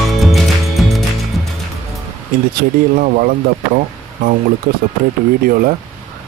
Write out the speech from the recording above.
இந்த செடியெல்லாம் வளர்ந்த அப்புறம் நான் உங்களுக்கு செப்பரேட் வீடியோவில்.